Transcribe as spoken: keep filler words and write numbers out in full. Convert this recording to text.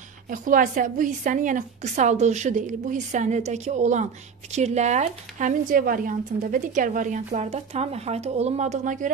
E, xülasə, bu hissənin, yəni qısaldılışı deyilir. Bu hissədəki olan fikirlər həmin C variantında və digər variantlarda tam əhatə olunmadığına görə.